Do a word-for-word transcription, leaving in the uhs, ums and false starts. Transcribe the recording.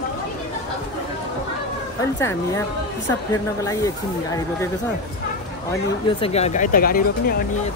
अहिले चाहिँ हामी यहाँ पिसाब फेर्नको लागि एकछिन गाडी रोकेको छ। अनि यो चाहिँ गा- यता गाडी रोक्ने अनि।